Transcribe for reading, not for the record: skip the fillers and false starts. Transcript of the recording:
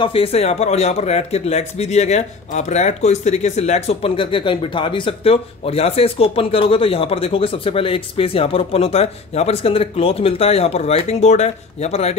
Face है यहाँ पर, और यहाँ पर रैट के लेग्स भी दिए गए हैं। आप रैट को इस तरीके से लेग्स ओपन करके कहीं बिठा भी सकते हो। और यहाँ से इसको ओपन करोगे तो यहाँ पर देखोगे सबसे पहले एक स्पेस यहाँ पर ओपन होता है। यहाँ पर इसके अंदर एक क्लॉथ मिलता है, यहाँ पर राइटिंग बोर्ड है, यहाँ पर राइटिंग।